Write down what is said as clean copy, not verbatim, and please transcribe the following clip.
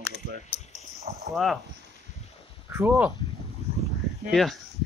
Up there. Wow. Cool. Yeah.